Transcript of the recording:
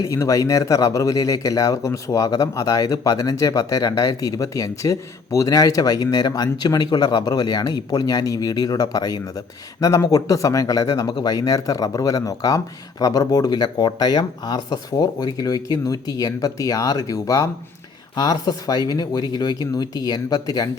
ഇന്ന് വൈകുന്നേരത്തെ റബ്ബർ വിലയിലേക്ക് എല്ലാവർക്കും സ്വാഗതം. അതായത് 15/10/2025 ബുധനാഴ്ച വൈകുന്നേരം 5 മണിക്കുള്ള റബ്ബർ വിലയാണ് ഇപ്പോൾ ഞാൻ ഈ വീഡിയോയിലൂടെ പറയുന്നത്. എന്നാൽ നമുക്ക് ഒട്ടും സമയം കളയാതെ നമുക്ക് വൈകുന്നേരത്തെ റബ്ബർ വില നോക്കാം. റബ്ബർ ബോർഡ് വില കോട്ടയം RSS 4 ഒരു കിലോയ്ക്ക് 186 രൂപ. RSS 5-ന് ഒരു കിലോയ്ക്ക് 182.